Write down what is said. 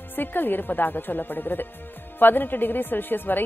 சிக்கல் இருப்பதாக சொல்லப்படுகிறது. 18 டிகிரி செல்சியஸ் வரை.